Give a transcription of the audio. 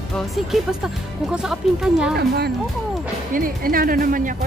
Oh, sige, basta kung kausapin ka niya. Naman. Oo. Inano naman niya ko.